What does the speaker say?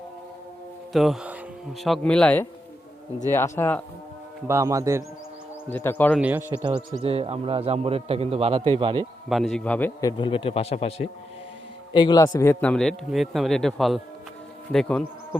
তো সব মিলায়ে যে আশা বা আমাদের যেটা করণীয় সেটা হচ্ছে যে আমরা জাম্বো রেডটা কিন্তু বাড়াতেই পারি বাণিজ্যিকভাবে রেড ভেলভেটের পাশাপাশি। এইগুলো আছে ভিয়েতনাম রেড, ভিয়েতনাম রেডের ফল দেখুন খুব।